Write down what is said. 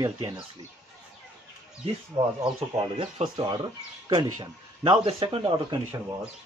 Simultaneously. This was also called the first order condition. Now the second order condition was,